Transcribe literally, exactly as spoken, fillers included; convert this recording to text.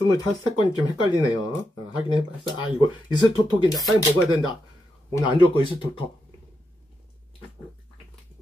스물세 건이 좀 헷갈리네요. 어, 하긴 해봤어. 아, 이거 이슬톡톡인데 빨리 먹어야 된다. 오늘 안 좋을 거 이슬톡톡.